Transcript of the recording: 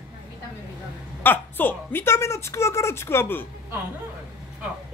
見た目。あ、そう、見た目のちくわからちくわぶ。あ。